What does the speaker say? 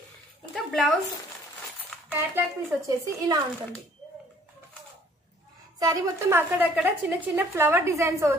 ఇంకా blouse catalogue piece వచ్చేసి ఇలా ఉంటుంది. శారీ మొత్తం అక్కడక్కడ చిన్న చిన్న ఫ్లవర్ డిజైన్స్.